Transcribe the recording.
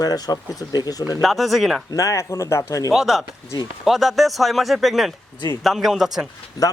ভাইরা সবকিছু দেখে শুনে নেবে। দাঁত হয়েছে কিনা? না, এখনো দাঁত হয়নি। অদাঁত? জি। অদাঁতে 6 মাসের প্রেগনেন্ট। জি। দাম কেমন যাচ্ছেন? দাম।